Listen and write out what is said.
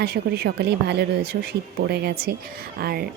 আশা করি সকালেই ভালো রয়েছো। শীত পড়ে গেছে আর।